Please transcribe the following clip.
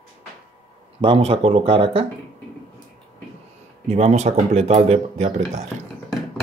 Vamos a colocar acá y vamos a completar de apretar.